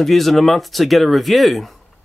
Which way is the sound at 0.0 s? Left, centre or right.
Centre.